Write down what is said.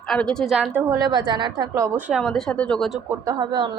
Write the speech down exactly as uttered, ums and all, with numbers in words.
আর কিছু জানতে হলে বা জানার থাকলে অবশ্যই আমাদের সাথে যোগাযোগ করতে হবে। অনলাইন।